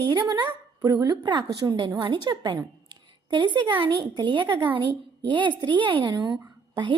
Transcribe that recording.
శరీరమున పురుగులు ప్రాకుచుండెను అని చెప్పాను. తెలిసి గాని తెలియక గాని ఏ స్త్రీ అయినను.